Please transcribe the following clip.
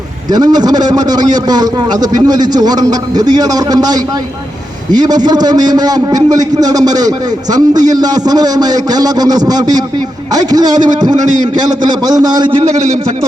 ജനങ്ങൾ സമരവുമായിട്ട് ഇറങ്ങിയപ്പോൾ അത് പിൻവലിച്ച് ഓടേണ്ട ഗതികേട് അവർക്കുണ്ടായി. ഈ ബഫർ സോൺ നിയമവും പിൻവലിക്കുന്നിടം വരെ സന്ധിയില്ലാ സമരവുമായി കേരള കോൺഗ്രസ് പാർട്ടി ഐക്യജനാധിപത്യ മുന്നണിയും കേരളത്തിലെ 14 ജില്ലകളിലും ശക്തമായി.